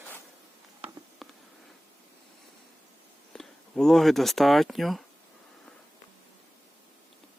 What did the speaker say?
Вологи достатньо.